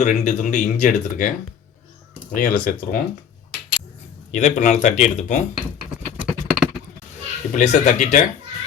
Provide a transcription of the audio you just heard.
2 துண்டு இஞ்சி எடுத்திருக்கேன், அதையும் அதில் சேர்த்துருவோம். இதை இப்போ நல்லா தட்டி எடுத்துப்போம். இப்போ லேசாக தட்டிட்டேன்.